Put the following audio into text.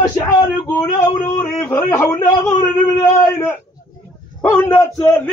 Acḥal igula ur ifriḥ wala ɣur lemlayen. Unna tsalli.